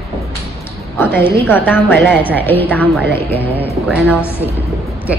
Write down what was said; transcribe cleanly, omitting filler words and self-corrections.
我哋呢個單位咧就係 A 單位嚟嘅，Grand Austin。極。